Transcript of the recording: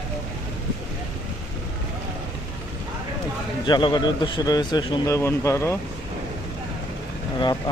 ঝালকাঠির উদ্দেশ্যে রয়েছে সুন্দরবন 12, রাত।